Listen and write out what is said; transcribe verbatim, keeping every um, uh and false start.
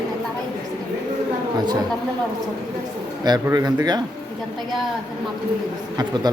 তারাই দেখছে। আচ্ছা। তারপরে লড়াচড়া করছে। এরপর এখান থেকে এখান থেকে মাথা নিয়ে গেছে। হাসপাতাল।